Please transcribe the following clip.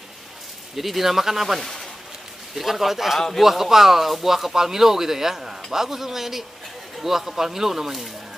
Jadi dinamakan apa nih? Jadi kan kalau itu es buah kepal Milo gitu ya. Nah, bagus tuh Kang Edi. Buah kepal Milo namanya.